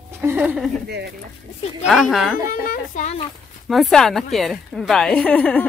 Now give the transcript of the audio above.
Si quiere una manzana. ¿Manzana quiere? Bye.